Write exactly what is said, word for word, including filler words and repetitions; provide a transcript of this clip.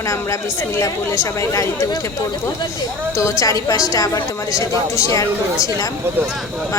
আমরা বিসমিল্লাহ বলে সবাই গাড়িতে উঠে পড়ব। তো চারিপাশটা আবার তোমাদের সাথে একটু শেয়ার করছিলাম।